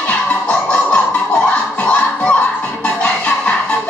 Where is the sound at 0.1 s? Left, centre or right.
Left.